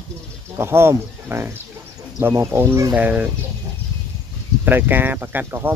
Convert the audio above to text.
ក្រហមបាទបើបងប្អូនដែលត្រូវការប្រកាត់ក្រហម។